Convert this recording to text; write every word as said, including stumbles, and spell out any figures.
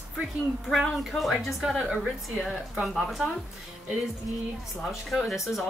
Freaking brown coat I just got at Aritzia from Babaton. It is the slouch coat. This is all.